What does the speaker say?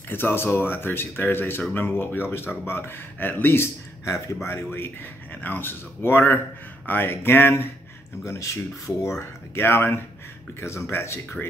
It's also a Thirsty Thursday, so remember what we always talk about, at least half your body weight and ounces of water. I, again, am gonna shoot for a gallon because I'm batshit crazy.